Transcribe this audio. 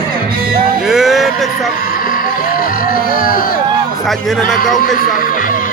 Ndeysaan. Sagne nee na gaaw ndeysaan.